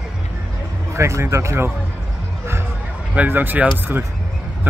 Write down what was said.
Franklin, dankjewel. Mede dankzij jou is het gelukt.